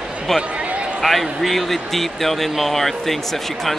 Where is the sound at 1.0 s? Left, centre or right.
Centre.